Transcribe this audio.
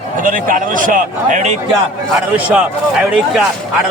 1800, 1800, 1800।